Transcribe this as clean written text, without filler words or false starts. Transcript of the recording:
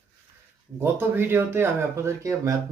গত ভিডিওতে আমি আপনাদেরকে ম্যাথ।